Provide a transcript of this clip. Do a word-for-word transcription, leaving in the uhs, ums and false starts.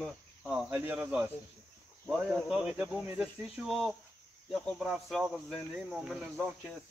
ها علی رضا اسمشه. با یه اتاقی ده بو می‌ره سیشو و یه خب رفت سراغ زندگی. من نظام که.